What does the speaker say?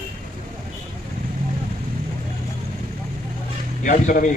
ইয়াৰ পিছত আমি।